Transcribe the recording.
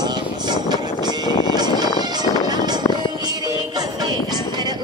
ᱟᱢ ᱥᱩᱨ ᱛᱮ᱾ ᱵᱟᱝ ᱛᱟᱺᱜᱤ ᱨᱮ ᱜᱟᱛᱮ ᱰᱟᱦᱟᱨ।